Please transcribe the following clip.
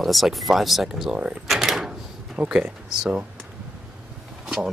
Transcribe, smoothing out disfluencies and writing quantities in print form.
Oh, that's like 5 seconds already. Okay, so. Oh.